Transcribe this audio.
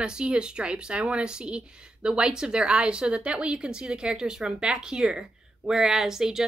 To see his stripes. I want to see the whites of their eyes so that that way you can see the characters from back here, whereas they just